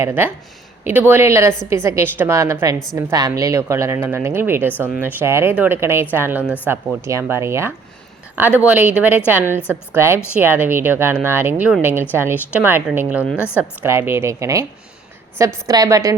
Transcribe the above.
ഇതുപോലെയുള്ള റെസിപ്പീസൊക്കെ ഇഷ്ടമാകുന്ന ഫ്രണ്ട്സിനും ഫാമിലിയിലും ഒക്കെ ഉള്ളവരുണ്ടെന്നുണ്ടെങ്കിൽ വീഡിയോസ് ഒന്ന് ഷെയർ ചെയ്ത് കൊടുക്കണേ, ചാനലൊന്ന് സപ്പോർട്ട് ചെയ്യാൻ പറയുക. അതുപോലെ ഇതുവരെ ചാനൽ സബ്സ്ക്രൈബ് ചെയ്യാതെ വീഡിയോ കാണുന്ന ആരെങ്കിലും ഉണ്ടെങ്കിൽ ചാനൽ ഇഷ്ടമായിട്ടുണ്ടെങ്കിൽ ഒന്ന് സബ്സ്ക്രൈബ് ചെയ്തേക്കണേ. Subscribe button.